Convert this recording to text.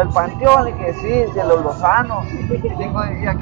El panteón, le dije, sí, de los Lozanos. Digo, ¿y aquí?